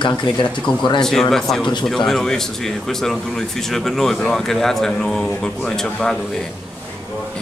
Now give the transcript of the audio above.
Anche le dirette concorrenti non hanno fatto risultati. Più o meno visto, sì, questo era un turno difficile per noi, però anche le altre hanno, qualcuno ha inciampato e